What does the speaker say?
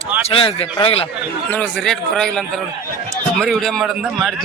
ಚಲೋ ಐತೆ, ಪರವಾಗಿಲ್ಲ ನೋಡಿ. ರೇಟ್ ಪರವಾಗಿಲ್ಲ ಅಂತ ನೋಡಿ. ಮರಿ ವಿಡಿಯೋ ಮಾಡಂದ ಮಾಡಿದ್ವಿ.